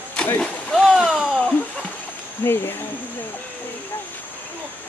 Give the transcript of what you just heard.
Hey. Oh! Nee.